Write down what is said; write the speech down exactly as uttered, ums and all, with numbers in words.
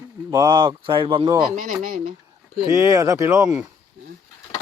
บ่ใส่บังดู นั่นแม่นั่นแม่นั่นแม่เพื่อน พี่เอาถ้าพี่ลง